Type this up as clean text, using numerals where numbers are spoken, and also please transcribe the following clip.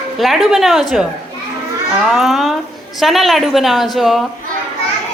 લાડુ બનાવો છો? હા, શાના લાડુ બનાવો છો?